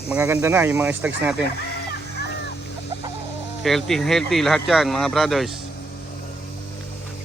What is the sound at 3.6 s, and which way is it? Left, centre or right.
Speech, centre.